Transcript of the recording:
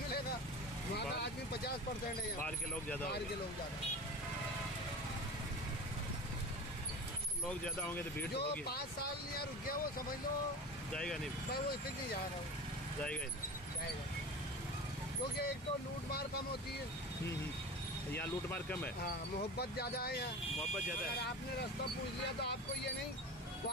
मिलेगा। वहाँ का आदमी 50% है। बाहर के लोग ज़्यादा, बाहर के लोग ज़्यादा, लोग ज़्यादा होंगे तो भीड़ जो 5 साल यहाँ रुक गया वो समझ लो जाएगा नहीं भाई, वो इफेक्ट नहीं जाएगा, वो जाएगा ही नहीं, जाएगा। क्योंकि एक तो लूट मार कम होती है। यहाँ लूट मार कम है। हाँ, मोहब्बत ज़्यादा है यहाँ, मोहब्बत ज़्यादा है। अगर आपने रास्ता पूछ लिया तो आपको ये नहीं।